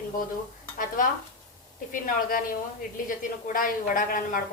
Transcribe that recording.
ತಿನ್ಬೋದು, ಅಥವಾ ಟಿಫಿನ್ ಒಳಗೆ ನೀವು ಇಡ್ಲಿ ಜೊತೆನೂ ಕೂಡ ಈ ವಡಾಗಳನ್ನು ಮಾಡ್ಕೊಂಡು.